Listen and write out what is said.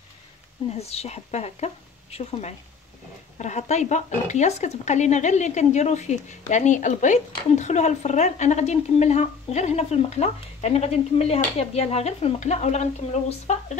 نهز شي حبه هكا، شوفوا معايا راها طايبه. القياس كتبقى لينا غير اللي كنديروا فيه يعني البيض وندخلوها للفران. أنا غادي نكملها غير هنا في المقله، يعني غادي نكمل ليها الطياب ديالها غير في المقله، اولا غنكملوا الوصفة.